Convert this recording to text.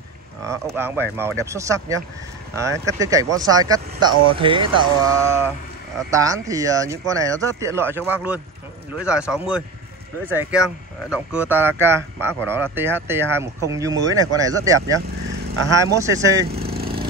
Đó, ốc áng bảy màu đẹp xuất sắc nhá. Đấy, cắt cây cảnh bonsai, cắt tạo thế, tạo tán thì những con này nó rất tiện lợi cho bác luôn. Lưỡi dài 60, lưỡi dày keng, động cơ Tanaka, mã của nó là THT210 như mới này, con này rất đẹp nhá. 21cc.